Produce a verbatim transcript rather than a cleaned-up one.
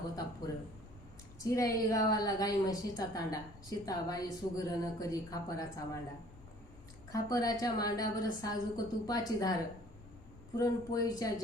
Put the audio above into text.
होता पुरण. चिराई गावाला गाई म्हशीचा तांडा, सीताबाई सुगरण करी खापराचा मांडा. खापराच्या मांडावर साजूक तुपाची धार, पुरणपोळीच्या.